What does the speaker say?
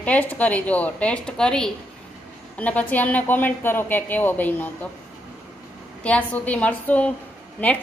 Test કરી જુઓ, test કરી અને પછી અમને કોમેન્ટ કરો કે કેવો બન્યો. તો ત્યાં સુધી મળશું નેક્સ્ટ.